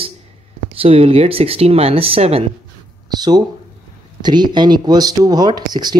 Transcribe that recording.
So we will get 16 minus 7. So 3n equals to what? 16.